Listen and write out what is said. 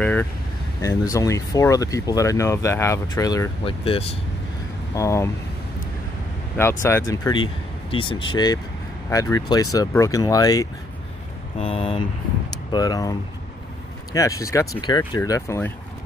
Rare, and there's only 4 other people that I know of that have a trailer like this. The outside's in pretty decent shape. I had to replace a broken light, but yeah, she's got some character, definitely.